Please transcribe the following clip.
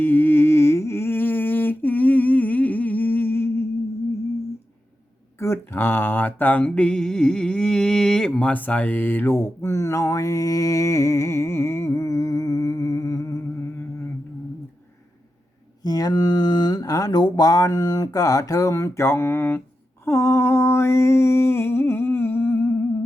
กึ๊ดหาตางดีมาใส่ลูกน้อย เฮียนอนุบาลก้าเทอมจ่องฮ้อย